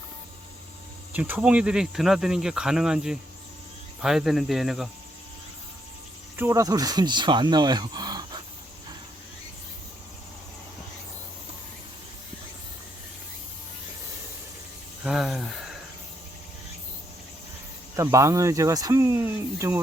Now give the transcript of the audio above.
지금 토봉이들이 드나드는 게 가능한지 봐야 되는데 얘네가 쫄아서 그런지 지금 안 나와요. 일단 망을 제가 3중으로.